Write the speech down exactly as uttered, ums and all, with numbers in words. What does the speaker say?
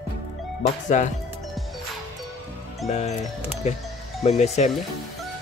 Bóc ra. Đây, ok. Mọi người xem nhé.